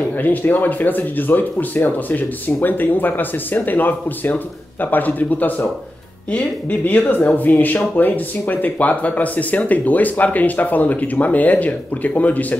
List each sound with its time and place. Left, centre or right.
0.2 s speech: left